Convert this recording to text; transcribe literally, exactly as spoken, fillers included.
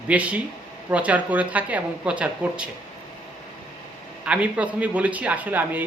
বেশি প্রচার করে থাকে এবং প্রচার করছে। আমি প্রথমে বলেছি, আসলে আমি এই